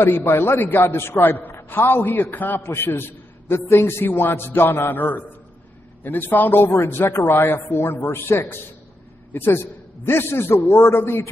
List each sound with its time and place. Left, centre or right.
0.0 s a man's voice: left